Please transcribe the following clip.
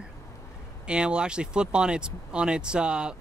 And we'll actually flip on its